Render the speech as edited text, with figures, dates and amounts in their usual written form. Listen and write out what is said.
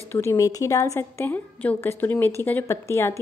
कस्तूरी मेथी डाल सकते हैं, जो कस्तूरी मेथी का जो पत्ती आती।